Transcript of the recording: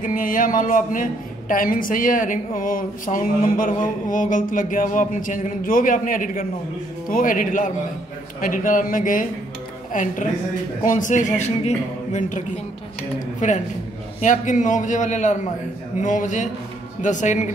करनी है, या मान लो आपने टाइमिंग सही है, रिंग वो साउंड नंबर वो गलत लग गया, वो आपने चेंज करना, जो भी आपने एडिट करना हो तो वो एडिट अलार्म में गए, एंटर, कौन से सेशन की, विंटर की, फिर एंटर। ये आपकी 9 बजे वाले अलार्म आ गई, 9 बजे 10 सेकंड।